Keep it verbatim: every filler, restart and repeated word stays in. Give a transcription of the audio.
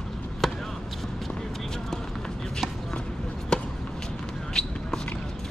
I know. Dude, we know how much we're different.